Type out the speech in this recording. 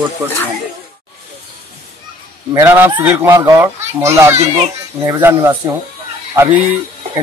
मेरा नाम सुधीर कुमार गौड़, मोहल्ला अर्जुनपुर, नई बाजार निवासी हूँ। अभी।